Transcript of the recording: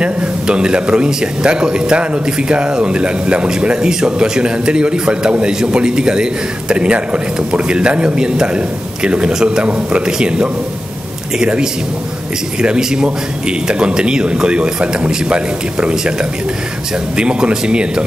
Donde la provincia está notificada, donde la municipalidad hizo actuaciones anteriores y faltaba una decisión política de terminar con esto, porque el daño ambiental, que es lo que nosotros estamos protegiendo, es gravísimo, es gravísimo y está contenido en el Código de Faltas Municipales, que es provincial también. O sea, dimos conocimiento.